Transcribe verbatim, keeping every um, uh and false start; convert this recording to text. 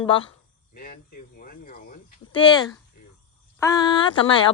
บ่ แม่นซื้อหัวมันเหงามัน เต้ ป้าทำไมเอา